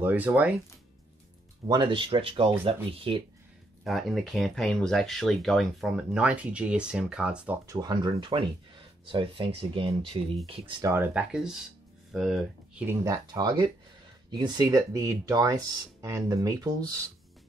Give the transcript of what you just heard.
Those away. One of the stretch goals that we hit in the campaign was actually going from 90 GSM cardstock to 120. So thanks again to the Kickstarter backers for hitting that target. You can see that the dice and the meeples